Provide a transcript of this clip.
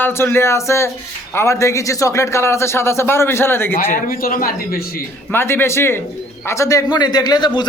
লাল চল্লিয়া আছে, আবার দেখেছি চকলেট কালার আছে, সাদা আছে, 12 বিশালে দেখেছি। ভাই, এর ভিতরে মাদি বেশি। মাদি বেশি। আচ্ছা দেখবো নি, দেখলে তো বুঝা।